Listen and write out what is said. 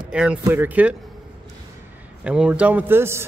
Air inflator kit. And when we're done with this,